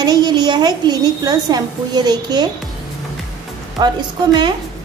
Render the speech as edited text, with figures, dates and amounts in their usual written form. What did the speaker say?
मैंने ये लिया है clinic plus shampoo, ये देखिए, और इसको मैं